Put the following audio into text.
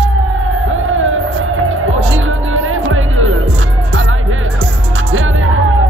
Hey. Oh, she look good and play good. I like that. Yeah.